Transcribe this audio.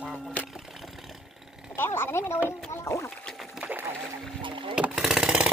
Kéo lại là nếm cái đuôi. Cũ không?